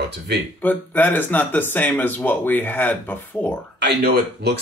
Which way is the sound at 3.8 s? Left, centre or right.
Right.